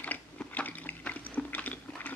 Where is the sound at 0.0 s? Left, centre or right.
Left.